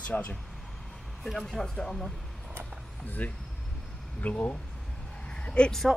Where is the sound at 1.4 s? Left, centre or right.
Centre.